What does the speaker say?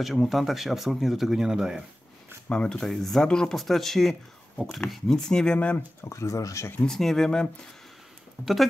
O mutantach się absolutnie do tego nie nadaje. Mamy tutaj za dużo postaci, o których nic nie wiemy, o których zależnościach nic nie wiemy. Do tego